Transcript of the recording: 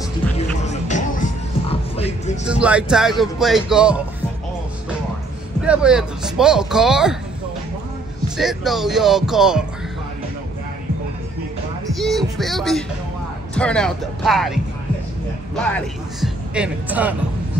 Just like Tiger play golf. Never in a small car. Sitting on your car. You feel me? Turn out the potty. Lotties in the tunnel.